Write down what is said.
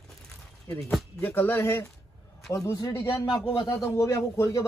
ये देखिए ये कलर है। और दूसरी डिजाइन मैं आपको बताता हूँ, वो भी आपको खोल के।